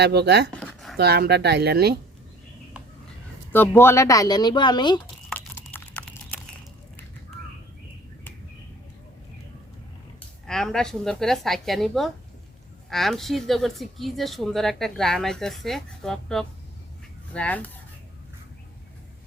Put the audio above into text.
গা। তো আমরা ডাইলা নিই, তো বলে ডাইলা নিব আমি। আমরা সুন্দর করে সাইকা নিব। আম সিদ্ধ করছি, কি যে সুন্দর একটা গ্রান আইতাছে, টক টক গ্রান।